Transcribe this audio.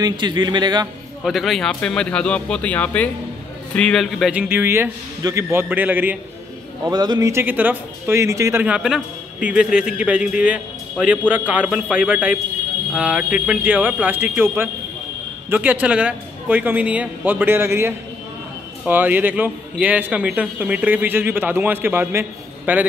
Inch wheel मिलेगा। और देख लो यहाँ पे मैं दिखा दूँ आपको, तो यहाँ पे 3 वेल्व की बैजिंग दी हुई है जो कि बहुत बढ़िया लग रही है। और बता दूँ नीचे की तरफ, तो ये नीचे की तरफ यहाँ पे ना TVS racing की बैजिंग दी हुई है। और ये पूरा carbon fibre type treatment दिया हुआ है प्लास्टिक के ऊपर, जो कि अच्छा लग रहा है, कोई कमी नहीं है, बहुत बढ़िया लग रही है। और ये देख लो, ये है इसका मीटर, तो मीटर के फीचर्स भी बता दूंगा इसके बाद में, पहले।